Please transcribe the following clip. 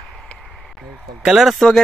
Colours वगैरे.